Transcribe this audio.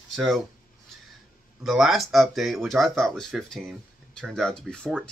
So the last update, which I thought was 15, it turns out to be 14.